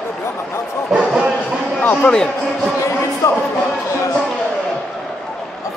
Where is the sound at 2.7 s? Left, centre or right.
Left.